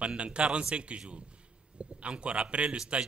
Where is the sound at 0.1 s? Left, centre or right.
Right.